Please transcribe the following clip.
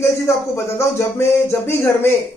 चीज आपको बताता हूँ, जब भी घर में